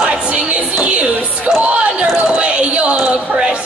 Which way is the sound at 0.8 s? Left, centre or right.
Right.